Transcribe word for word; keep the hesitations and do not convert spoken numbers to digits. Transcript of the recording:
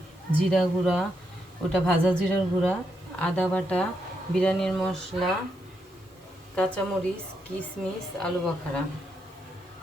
জিরা গুঁড়া, ওটা ভাজা জিরার গুঁড়া, আদা বাটা, বিরিয়ানির মশলা, কাঁচামরিচ, কিশমিশ, আলু বখারা।